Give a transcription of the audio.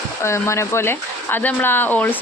മൊന പോലെ. അത് നമ്മൾ ആ ഹോൾസ്.